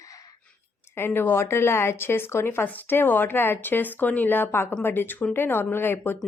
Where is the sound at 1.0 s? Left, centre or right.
Left.